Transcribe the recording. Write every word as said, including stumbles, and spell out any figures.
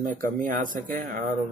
में कमी आ सके और।